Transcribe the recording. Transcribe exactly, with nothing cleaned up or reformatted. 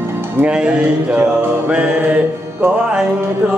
Ngày trở về có anh thương.